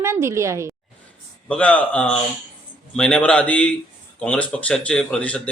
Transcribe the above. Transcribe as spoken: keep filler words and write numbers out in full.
दिली आहे. बघा, अं, महिन्याभराआधी काँग्रेस पक्षाचे प्रदेशाध्यक्ष.